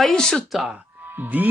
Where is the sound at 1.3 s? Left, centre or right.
Right.